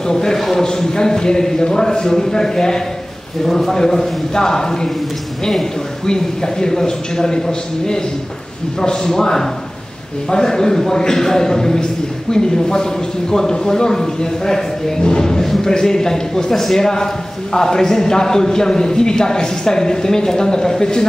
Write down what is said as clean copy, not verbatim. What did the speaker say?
Percorso di cantiere, di lavorazioni, perché devono fare le loro attività anche di investimento e quindi capire cosa succederà nei prossimi mesi, il prossimo anno, e in base a quello un po' organizzare il proprio mestiere. Quindi abbiamo fatto questo incontro con loro, l'ingegner Frezza, che è qui presente anche questa sera, ha presentato il piano di attività che si sta evidentemente andando a perfezionare.